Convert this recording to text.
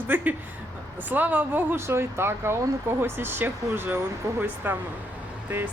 Слава Богу, що і так, а он у когось іще хуже, он когось там. Те.